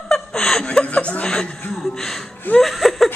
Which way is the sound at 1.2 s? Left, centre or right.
Centre.